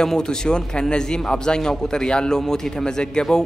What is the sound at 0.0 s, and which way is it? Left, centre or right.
A man's voice, centre.